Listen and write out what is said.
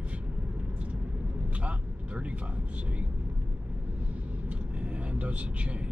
Ah, 35, see? And does it change?